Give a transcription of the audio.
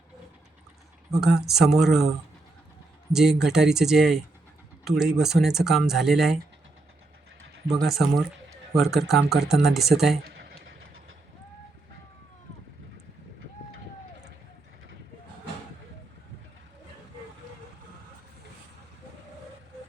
बघा समोर जे गटारीचे जे आहे तुळई बसवण्याचं काम झालेलं आहे. बघा समोर वर्कर काम करताना दिसत आहे.